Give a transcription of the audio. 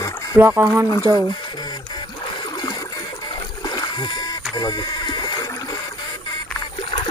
Belakangan jauh. Apa lagi?